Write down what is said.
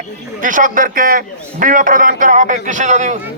কৃষকদেরকে বীমা প্রদান করা হবে। কৃষি যদি।